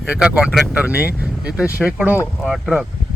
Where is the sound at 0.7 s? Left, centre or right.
Right.